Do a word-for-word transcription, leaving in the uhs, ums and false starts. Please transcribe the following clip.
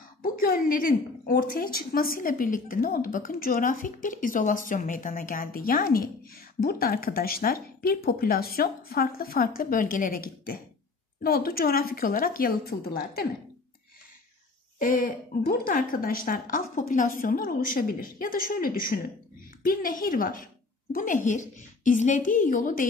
Bu göllerin ortaya çıkmasıyla birlikte ne oldu? Bakın coğrafik bir izolasyon meydana geldi. Yani burada arkadaşlar bir popülasyon farklı farklı bölgelere gitti. Ne oldu? Coğrafik olarak yalıtıldılar, değil mi? Ee, burada arkadaşlar alt popülasyonlar oluşabilir. Ya da şöyle düşünün. Bir nehir var. Bu nehir izlediği yolu